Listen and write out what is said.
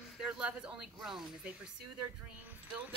Their love has only grown as they pursue their dreams, build